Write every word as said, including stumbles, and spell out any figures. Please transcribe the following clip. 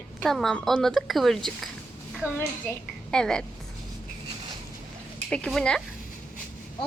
Tamam, onun adı Kıvırcık. Kıvırcık. Evet. Peki bu ne?